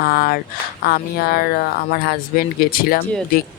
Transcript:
আর আমি আর আমার হাজব্যান্ড গেছিলাম।